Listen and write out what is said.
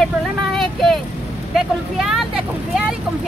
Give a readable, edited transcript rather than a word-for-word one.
El problema es que de confiar, de confiar y confiar.